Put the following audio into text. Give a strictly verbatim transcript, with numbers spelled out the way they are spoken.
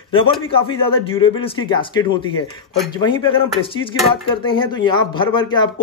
रबड़ भी काफी ज्यादा ड्यूरेबल इसकी गैस्केट होती है। और वहीं पे अगर हम प्रेस्टीज की बात करते हैं तो यहाँ भर भर के आपको।